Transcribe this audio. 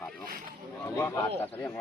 ขาดเนาะ อันนี้ขาดก็แสดงว่